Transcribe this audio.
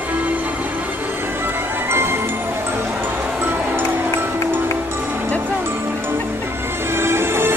That sounds.